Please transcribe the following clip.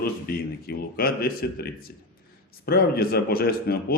Розбійників. Лука 10.30. Справді, за божественним.